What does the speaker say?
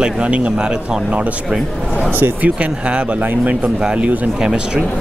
Like running a marathon, not a sprint. So if you can have alignment on values and chemistry,